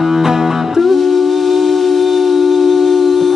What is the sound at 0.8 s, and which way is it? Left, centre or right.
Music, centre.